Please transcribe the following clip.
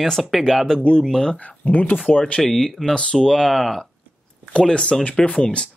Essa pegada gourmand muito forte aí na sua coleção de perfumes.